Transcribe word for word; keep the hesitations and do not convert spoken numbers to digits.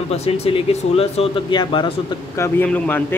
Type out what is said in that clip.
Percent से लेके सोलह सौ तक या बारह सौ तक का भी हम लोग मानते हैं।